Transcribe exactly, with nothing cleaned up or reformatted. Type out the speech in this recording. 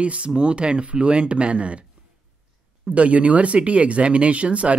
Smooth and fluent manner. The university examinations are.